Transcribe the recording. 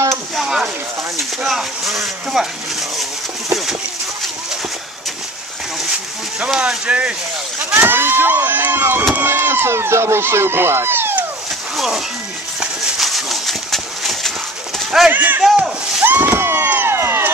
Come on. Come on, Jay. What are you doing? And a massive double suplex. Hey, get down!